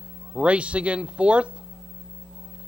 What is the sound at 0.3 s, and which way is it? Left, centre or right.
Speech, right.